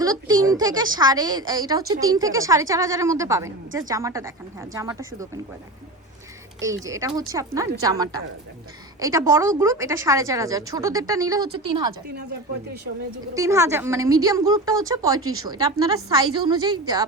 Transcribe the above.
এগুলো 3 থেকে সাড়ে, এটা হচ্ছে 3 থেকে 4,500-এর মধ্যে পাবেন। জাস্ট জামাটা দেখান, হ্যাঁ, জামাটা শুধু ওপেন করে দেখান। এই যে এটা হচ্ছে আপনার জামাটা। এটা বড় গ্রুপ, এটা 4,500। ছোটদেরটা নিলে হচ্ছে 3,000। 3000, 3500। 3,000, মানে মিডিয়াম গ্রুপটা হচ্ছে 3500। এটা আপনারা সাইজ অনুযায়ী।